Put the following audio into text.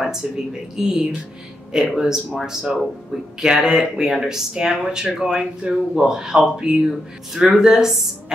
Went to Vivaeve, it was more so, we get it, we understand what you're going through, we'll help you through this.